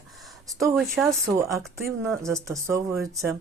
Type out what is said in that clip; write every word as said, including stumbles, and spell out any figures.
З того часу активно застосовуються.